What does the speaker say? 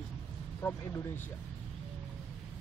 From Indonesia.